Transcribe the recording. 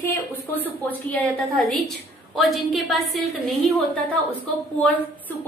थे उसको सपोज किया जाता था रिच, और जिनके पास सिल्क नहीं होता था उसको पुअर।